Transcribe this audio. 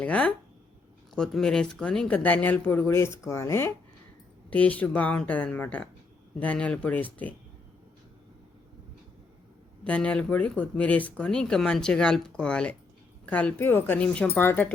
కొత్తిమీర వేసుకొని ఇంకా ధనియాల పొడి కూడా వేసుకోవాలి. టేస్ట్ బాగుంటుంది అనమాట ధనియాల పొడి వేస్తే. ధనియాల పొడి కొత్తిమీర వేసుకొని ఇంకా మంచిగా కలుపుకోవాలి. కలిపి ఒక నిమిషం పాటు.